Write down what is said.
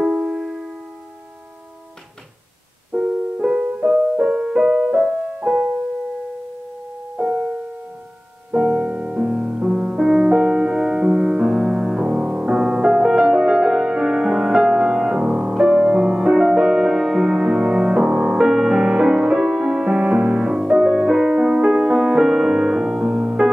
(no speech)